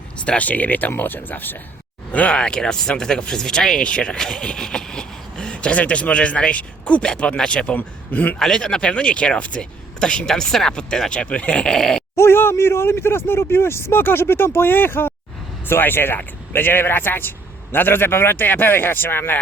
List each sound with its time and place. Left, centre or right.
0.3 s speech: left
2.1 s speech: left
3.8 s a sound: centre
5.7 s speech: left
7.8 s speech: left
8.4 s speech: centre
12.1 s a man's voice: left